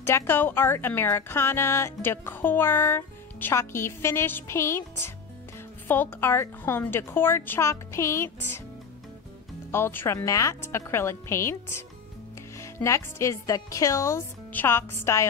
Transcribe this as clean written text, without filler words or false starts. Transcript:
DecoArt Americana Decor Chalky Finish Paint, Folk Art Home Decor Chalk Paint, Ultra Matte Acrylic Paint. Next is the Kilz Chalk Style.